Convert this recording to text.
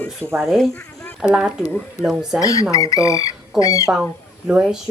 ဆိုပါတယ်။ အလားတူ လုံစံ၊နောင်တော်၊ကုံပေါင်၊လွဲရှိ